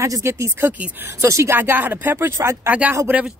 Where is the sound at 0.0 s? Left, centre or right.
Right.